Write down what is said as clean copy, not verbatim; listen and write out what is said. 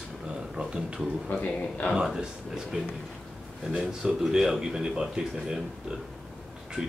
Rotten tooth. Okay. No, I just explain it. And then so today I'll give antibiotics, and then the 3